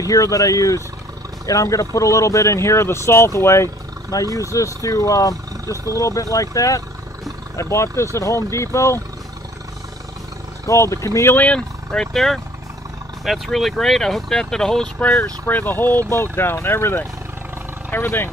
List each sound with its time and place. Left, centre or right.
0.0 s speech: left
4.1 s speech: left
7.7 s speech: left
10.7 s speech: left
11.3 s speech: centre
15.4 s speech: left
16.1 s speech: left